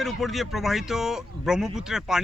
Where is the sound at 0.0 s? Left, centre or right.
Centre.